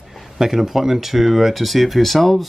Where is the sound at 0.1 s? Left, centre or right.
Centre.